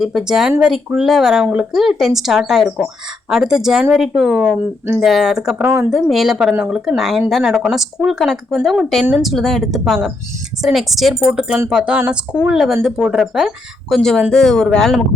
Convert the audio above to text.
இப்போ ஜான்வரிக்குள்ளே வரவங்களுக்கு 10 ஸ்டார்ட் ஆகிருக்கும். அடுத்து ஜான்வரி டு இந்த அதுக்கப்புறம் வந்து மேலே பிறந்தவங்களுக்கு 9 தான் நடக்கும். ஆனால் ஸ்கூல் கணக்குக்கு வந்து அவங்க 10ன்னு சொல்லி தான் எடுத்துப்பாங்க. சரி, நெக்ஸ்ட் இயர் போட்டுக்கலான்னு பார்த்தோம். ஆனால் ஸ்கூலில் வந்து போடுறப்ப கொஞ்சம் வந்து ஒரு வேலை நமக்கு.